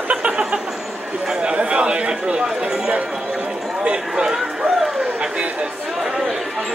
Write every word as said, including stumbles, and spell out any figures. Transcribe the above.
I, I, I, I really just like I can't.